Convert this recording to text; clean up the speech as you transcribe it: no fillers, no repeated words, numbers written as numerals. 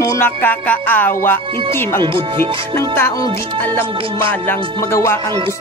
Mo nakakaawa, intim ang budhi ng taong di alam gumalang, magawa ang gusto.